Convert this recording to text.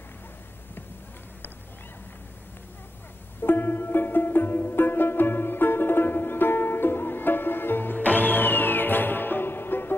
(no speech)